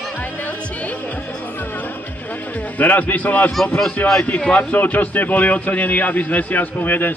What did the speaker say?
Teraz by som vás poprosil aj tých chlapcov, čo ste boli ocenení, aby sme si aspoň jeden